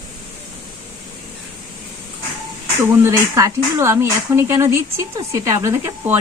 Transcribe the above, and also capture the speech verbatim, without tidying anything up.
তো বন্ধুরা, এই কাঠিগুলো আমি এখনই কেন দিচ্ছি তো সেটা আপনাদেরকে পরে।